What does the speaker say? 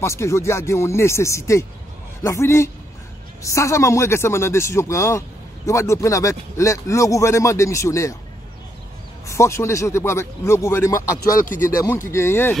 Paske jodi a gen yon nesesite. Lè fini, sa sèlman m regrèt sèlman nan desizyon pran an, yo pa t dwe pran avèk le gouvernement démissionnaire. Fòk se yon desizyon te pran avèk le gouvernement actuel ki gen de moun ki genyen.